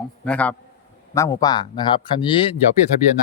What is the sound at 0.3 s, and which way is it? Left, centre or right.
Speech, centre.